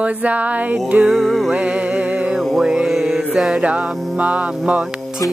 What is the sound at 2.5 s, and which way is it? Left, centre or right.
Music, centre.